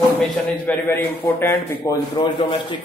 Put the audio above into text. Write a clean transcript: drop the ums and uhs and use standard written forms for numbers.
Information is very very important because gross domestic